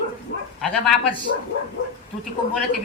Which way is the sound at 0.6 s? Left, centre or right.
Centre.